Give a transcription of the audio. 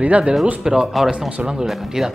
De la luz, pero ahora estamos hablando de la cantidad.